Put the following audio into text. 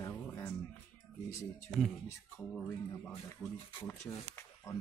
And easy to discovering about the Buddhist culture on.